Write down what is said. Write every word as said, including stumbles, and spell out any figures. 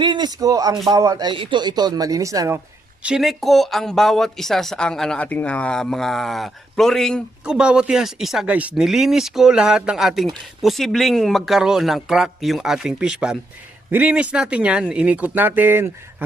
Nilinis ko ang bawat, ay ito, ito, malinis na, no? Chinek ko ang bawat isa sa ang ano, ating ah, mga flooring. Ko bawat isa, guys, nilinis ko lahat ng ating posibleng magkaroon ng crack yung ating fish pond. Nilinis natin yan, inikot natin.